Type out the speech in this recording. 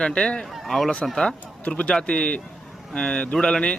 అంటే ఆవుల సంత, తూర్పు జాతి దూడలని.